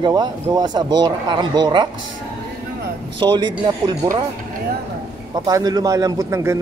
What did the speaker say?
Gawa sa parang borax. Solid na pulbura. Paano lumalambot ng gano'n?